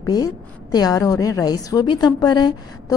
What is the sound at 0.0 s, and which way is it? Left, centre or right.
A woman's voice, centre.